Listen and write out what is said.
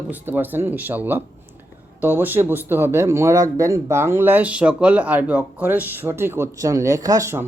বুঝতে পারছেন ইনশাল্লাহ। তো অবশ্যই বুঝতে হবে, মনে রাখবেন বাংলায় সকল আরবি অক্ষরের সঠিক উচ্চারণ লেখা সম্ভব।